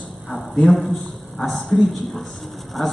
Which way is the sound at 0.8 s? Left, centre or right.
Centre.